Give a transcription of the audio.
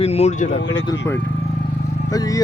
মোড় যেটা কলাতলি পয়েন্ট।